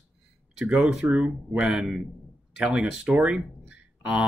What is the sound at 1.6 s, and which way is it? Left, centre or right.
Speech, centre.